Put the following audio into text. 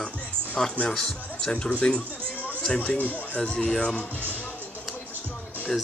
Arc mouse, same sort of thing, same thing as the there's.